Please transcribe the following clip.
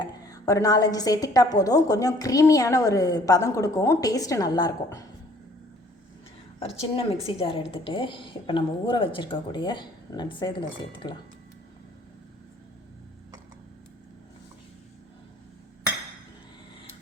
ஒரு 4-5 சேர்த்துக்கிட்டால் போதும். கொஞ்சம் க்ரீமியான ஒரு பதம் கொடுக்கும், டேஸ்ட்டு நல்லாயிருக்கும். ஒரு சின்ன மிக்சி ஜார் எடுத்துகிட்டு இப்போ நம்ம ஊற வச்சுருக்கக்கூடிய நட்ஸை இதில் சேர்த்துக்கலாம்.